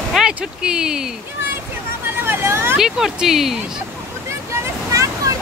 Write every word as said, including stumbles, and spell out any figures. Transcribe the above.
এই ছুটকি, কি করছিস?